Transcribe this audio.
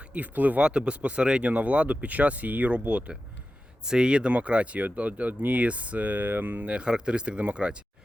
І впливати безпосередньо на владу під час її роботи. Це і є демократія, одні з характеристик демократії.